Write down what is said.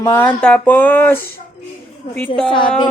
Man, tapos, pita. Magsasabi.